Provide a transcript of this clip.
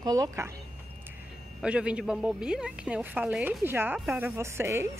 Colocar. Hoje eu vim de Bumblebee, né? Que nem eu falei já para vocês.